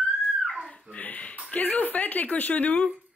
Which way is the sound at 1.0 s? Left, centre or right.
Left.